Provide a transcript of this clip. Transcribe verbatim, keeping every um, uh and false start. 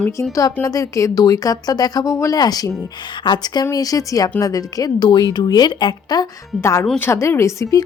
আমি কিন্তু আপনাদেরকে দই কাতলা দেখাবো বলে আসিনি, আজকে আমি এসেছি আপনাদেরকে দই রুইয়ের একটা দারুণ স্বাদের রেসিপি।